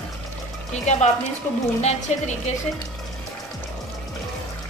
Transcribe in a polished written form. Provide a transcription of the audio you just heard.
ठीक है, अब आपने इसको भूनना है अच्छे तरीके से।